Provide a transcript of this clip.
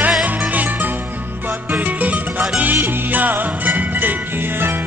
En mi tumba te gritaría, te quiero.